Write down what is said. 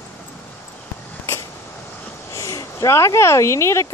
Drago, you need a